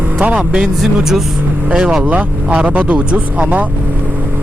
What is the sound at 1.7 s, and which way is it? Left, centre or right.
Speech, centre.